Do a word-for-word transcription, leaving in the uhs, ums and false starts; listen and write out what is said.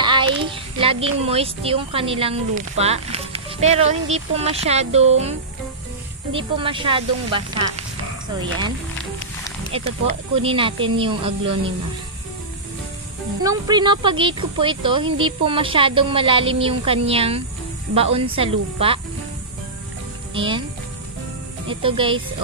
Ay laging moist yung kanilang lupa. Pero hindi po masyadong hindi po masyadong basa. So, yan. Ito po, kunin natin yung aglonema. Nung prinopagate ko po ito, hindi po masyadong malalim yung kanyang baon sa lupa. Ayan. Ito guys,